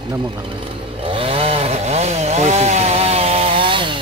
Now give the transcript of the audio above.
넘어가고 있습니다. 볼 수 있죠.